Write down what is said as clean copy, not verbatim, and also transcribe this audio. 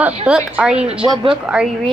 What book are you reading?